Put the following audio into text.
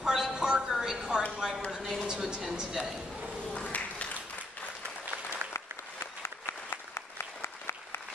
Carly Parker and Kari White were unable to attend today.